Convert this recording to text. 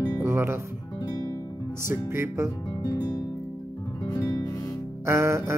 A lot of sick people.